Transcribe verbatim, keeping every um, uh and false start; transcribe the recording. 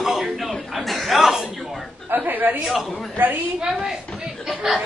You're no, I'm No. worse than you are. Okay, ready? Go. Ready? Wait, wait, wait.